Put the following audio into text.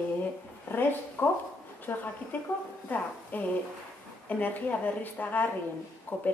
REScoop, zuek jakiteko, da energia berriztagarrien.